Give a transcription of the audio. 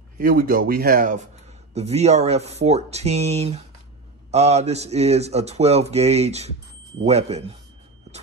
Here we go. We have the VRF 14. This is a 12 gauge weapon.